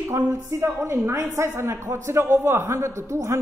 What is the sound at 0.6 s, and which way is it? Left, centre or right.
A man's voice, right.